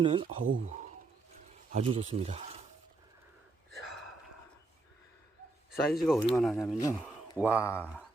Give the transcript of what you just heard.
어우, 아주 좋습니다. 자, 사이즈가 얼마나 하냐면요. 와.